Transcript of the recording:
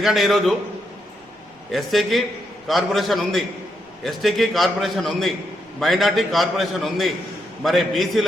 ఎందుకంటే ఈరోజు ఎస్సీకి కార్పొరేషన్ ఉంది, ఎస్టీకి కార్పొరేషన్ ఉంది, మైనార్టీ కార్పొరేషన్ ఉంది, మరి బీసీల.